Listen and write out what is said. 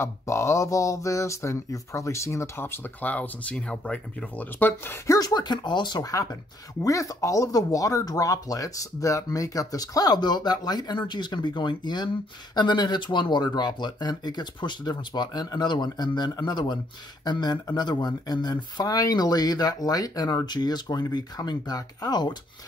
above all this, then you've probably seen the tops of the clouds and seen how bright and beautiful it is. But here's what can also happen. With all of the water droplets that make up this cloud, though, that light energy is going to be going in, and then it hits one water droplet, and it gets pushed to a different spot, and another one, and then another one, and then another one, and then finally that light energy is going to be coming back out.